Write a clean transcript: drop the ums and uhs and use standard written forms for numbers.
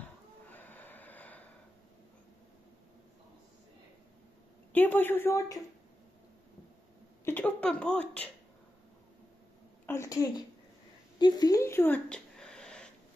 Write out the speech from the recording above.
Det var så klart. Det är uppenbart. Allting. Ni vill ju att.